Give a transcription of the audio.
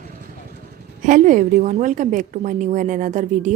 Hello everyone, welcome back to my new and another video.